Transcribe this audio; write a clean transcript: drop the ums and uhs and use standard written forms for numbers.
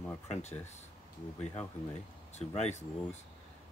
My apprentice will be helping me to raise the walls.